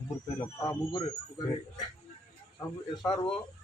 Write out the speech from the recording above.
ముగ్గురు, ఒకరి ఎస్ఆర్ఓ.